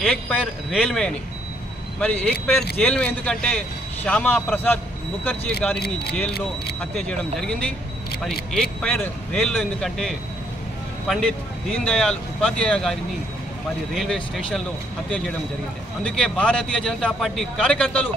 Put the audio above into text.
ఏక్ pair railway అని. మరి ఏక్ pair jail ఎందుకంటే శ్యామా ప్రసాద్ ముఖర్జీ గారిని జైల్లో హత్య చేయడం జరిగింది. మరి ఏక్ పైర్ రైల్లో ఎందుకంటే పండిత్ దీన్ దయాళ్ ఉపాధ్యాయ గారిని మరి రైల్వే స్టేషన్లో హత్య చేయడం జరిగింది. అందుకే భారతీయ జనతా పార్టీ కార్యకర్తలు.